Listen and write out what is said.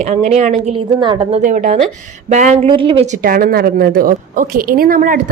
അങ്ങനെയാണെങ്കിൽ ഇത് നടന്നത് എവിടെയാണ്? ബാംഗ്ലൂരിൽ വെച്ചിട്ടാണ് നടന്നത്. ഓക്കെ, ഇനി നമ്മൾ അടുത്ത